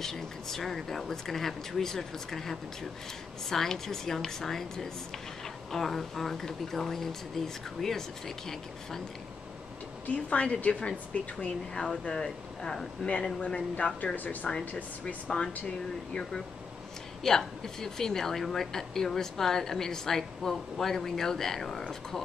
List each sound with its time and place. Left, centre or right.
0.0 s a woman's voice: centre
10.0 s a woman's voice: left
14.1 s speech: left
15.2 s a woman's voice: centre
17.2 s a woman's voice: centre